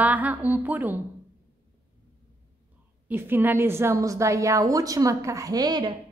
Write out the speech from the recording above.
Barra 1 por 1. E finalizamos daí a última carreira.